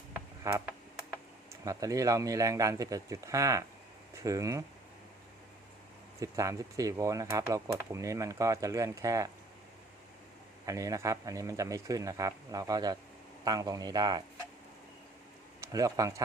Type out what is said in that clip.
ครับ แบตเตอรี่เรามีแรงดัน 11.5 ถึง 13-14 โวลต์นะครับ เรากดปุ่มนี้มันก็จะเลื่อนแค่ อันนี้นะครับ อันนี้มันจะไม่ขึ้นนะครับ เราก็จะตั้งตรงนี้ได้ เลือกฟังก์ชัน